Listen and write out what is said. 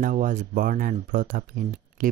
Was born and brought up in